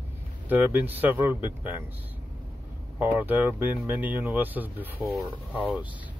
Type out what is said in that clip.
There have been several Big Bangs, or there have been many universes before ours.